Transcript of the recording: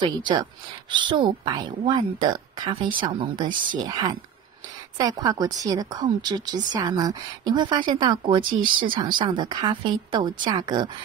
随着数百万的咖啡小农的血汗，在跨国企业的控制之下呢，你会发现到国际市场上的咖啡豆价格。